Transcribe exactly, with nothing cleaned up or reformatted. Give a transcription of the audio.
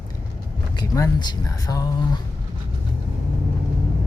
여기만 지나서.